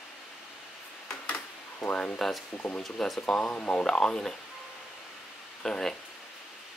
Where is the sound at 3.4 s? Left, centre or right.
Left.